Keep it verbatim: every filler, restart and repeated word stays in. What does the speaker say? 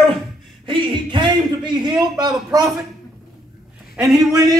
He, he came to be healed by the prophet, and he went in.